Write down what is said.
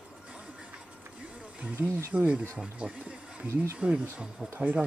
ビリー・ジョエルさんとかって、ビリー・ジョエルさんとかタイラー・